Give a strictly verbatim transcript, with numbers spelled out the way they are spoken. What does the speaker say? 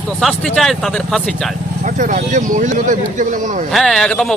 শাস্তি চাই, তাদের ফাঁসি চাই। আচ্ছা, রাজ্যে মহিলাতে ভুগছে বলে মনে হয়? হ্যাঁ, একদম।